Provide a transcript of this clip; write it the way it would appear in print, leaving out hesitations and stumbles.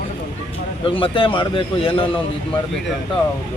ಇವಾಗ ಮತ್ತೆ ಮಾಡಬೇಕು, ಏನೋ ಒಂದು ಇದು ಮಾಡಬೇಕು ಅಂತ ಅವ್ರದ್ದು.